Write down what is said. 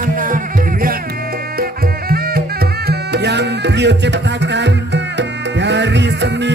Gerak yang beliau ciptakan dari seni.